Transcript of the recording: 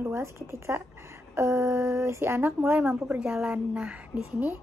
Luas ketika si anak mulai mampu berjalan. Nah, di sini.